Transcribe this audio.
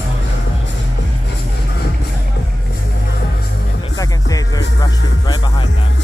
In the second stage, there's restrooms right behind them.